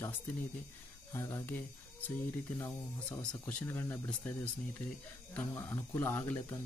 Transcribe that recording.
ಜಾಸ್ತಿನೇ ಇದೆ. ಹಾಗಾಗಿ ಸೊ ಈ ರೀತಿ ನಾವು ಹೊಸ ಹೊಸ ಕ್ವಶನ್ಗಳನ್ನ ಬಿಡಿಸ್ತಾ ಇದ್ದೇವೆ ಸ್ನೇಹಿತರೆ, ತಮ್ಮ ಅನುಕೂಲ ಆಗಲಿ ಅಂತ.